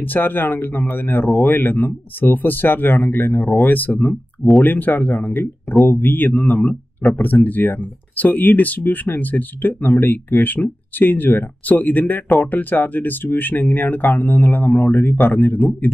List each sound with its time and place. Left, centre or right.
0.0 s speech: left